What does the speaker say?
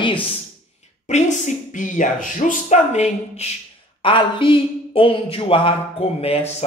Raiz principia justamente ali onde o ar começa.